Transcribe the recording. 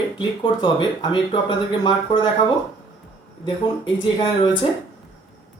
Click করতে হবে। আমি একটু আপনাদেরকে মার্ক করে দেখাবো। দেখুন, এই যে এখানে রয়েছে।